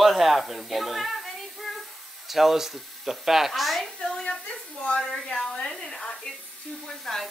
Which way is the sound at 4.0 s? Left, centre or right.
Centre.